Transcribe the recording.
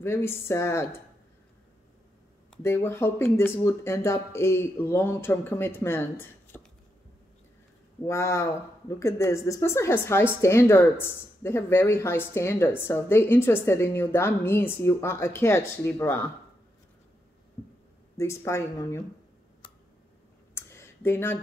Very sad. They were hoping this would end up a long-term commitment. Wow, look at this. This person has high standards. They have very high standards. So if they're interested in you, that means you are a catch, Libra. They're spying on you. They're not